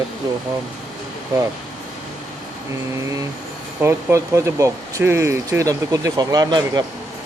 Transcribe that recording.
โลฮอมครับ อืมพอจะบอกชื่อนามสกุลเจ้าของร้านได้ไหมครับ